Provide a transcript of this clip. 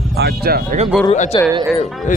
আচ্ছা, এখানে গরু, আচ্ছা, এই।